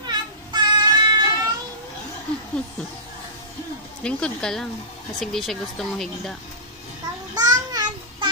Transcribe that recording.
Lingkod ka lang. Kasi di siya gusto mo higda.